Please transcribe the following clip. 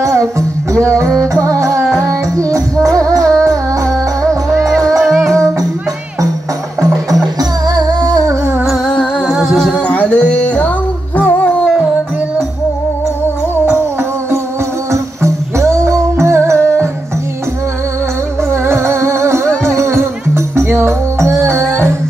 يوم الزحام. اللهم صل عليه. يرضى بالحور يوم الزحام، يوم.